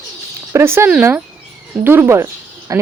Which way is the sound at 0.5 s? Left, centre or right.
Right.